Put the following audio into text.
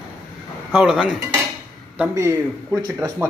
அவ்வளோதாங்க. தம்பி குளிச்சு ட்ரெஸ்.